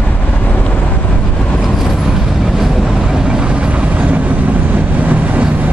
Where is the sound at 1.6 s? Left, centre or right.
Centre; by 5.4 s right.